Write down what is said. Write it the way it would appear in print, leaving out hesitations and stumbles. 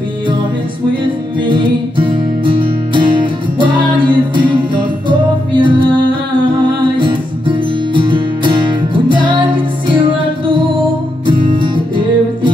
Be honest with me. Why do you think I fall for your lies? When I can see right through everything.